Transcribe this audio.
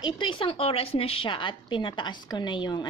Ito isang oras na siya at pinataas ko na yung